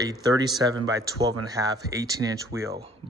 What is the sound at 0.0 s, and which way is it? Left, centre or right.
Speech, centre.